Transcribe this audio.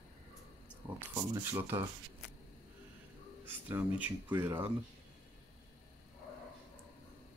O alto-falante lá tá extremamente empoeirado.